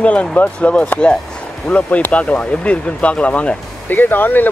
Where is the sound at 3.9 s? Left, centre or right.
Left.